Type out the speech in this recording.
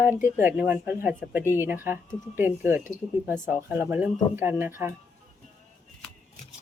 านที่เกิดในวันพฤหัสบดีนะคะ ทุกๆเดือนเกิดทุกๆปีพศค่ะเรามาเริ่มต้นกันนะคะ